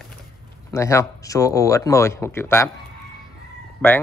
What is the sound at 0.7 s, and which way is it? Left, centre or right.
A man's voice, centre.